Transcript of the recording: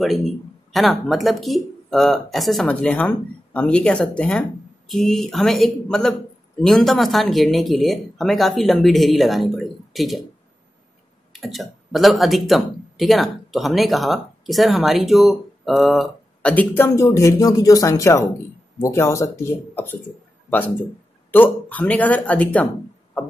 पड़ेंगी, है ना। मतलब कि ऐसे समझ लें, हम ये कह सकते हैं कि हमें एक मतलब न्यूनतम स्थान घेरने के लिए हमें काफ़ी लंबी ढेरी लगानी पड़ेगी, ठीक है। अच्छा, मतलब अधिकतम, ठीक है ना। तो हमने कहा कि सर हमारी जो अधिकतम जो ढेरियों की जो संख्या होगी वो क्या हो सकती है। अब सोचो, बात समझो। तो हमने कहा सर अधिकतम, अब।